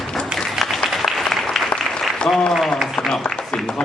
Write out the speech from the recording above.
ก็สำหรับสิงห์